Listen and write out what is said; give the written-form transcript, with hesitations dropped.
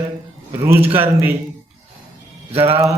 রোজগার নেই, যারা।